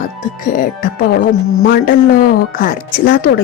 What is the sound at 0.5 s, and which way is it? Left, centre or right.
A woman's voice, left.